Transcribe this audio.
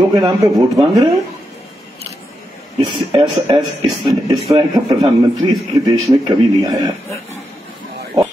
के नाम पे वोट मांग रहे हो। इस तरह का प्रधानमंत्री इसके देश में कभी नहीं आया।